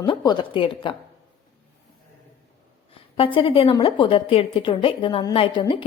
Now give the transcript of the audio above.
ഒന്ന് പുതിർത്തിയെടുക്കാം. പച്ചരി ഇതേ നമ്മൾ പുതിർത്തിയെടുത്തിട്ടുണ്ട്. ഇത് നന്നായിട്ടൊന്ന്